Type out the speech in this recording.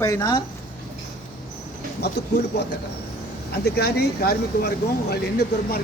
పైన మొత్తం కూలిపోద్దట. అందుకని కార్మిక వర్గం వాళ్ళు ఎన్ని దుర్మార్గ.